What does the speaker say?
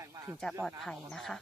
ถึงจะปลอดภัยนะคะ